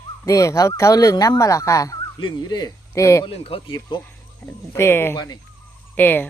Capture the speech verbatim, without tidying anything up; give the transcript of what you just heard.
เด้เขาเขาลึงน้ำมาล่ะค่ะ เรื่องอยู่เด้ เด้ เพราะเรื่องเขาถีบตก เด้ ว่านี่ เด้